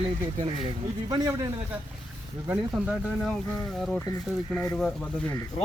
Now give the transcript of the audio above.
കയറ്റിയാണ് ചെയ്തേക്കുന്നത്. ഈ വിപണി എവിടെയാണ് ഇതൊക്കെ? വിപണി സ്വന്തമായിട്ട് തന്നെ നമുക്ക് റോട്ടിലിട്ട് വിൽക്കുന്ന ഒരു പദ്ധതിയുണ്ട്.